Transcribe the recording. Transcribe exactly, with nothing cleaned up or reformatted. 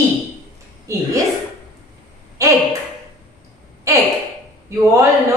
E is egg. Egg. You all know.